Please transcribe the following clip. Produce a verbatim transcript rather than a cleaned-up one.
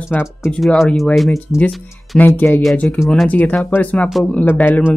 उसमें आपको कुछ भी और यू आई में चेंजेस नहीं किया गया जो कि होना चाहिए था। पर इसमें आपको मतलब डायलर में।